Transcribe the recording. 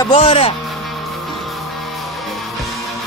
Bora!